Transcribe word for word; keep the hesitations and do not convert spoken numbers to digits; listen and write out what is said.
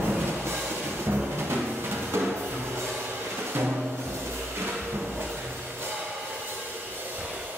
(no speech)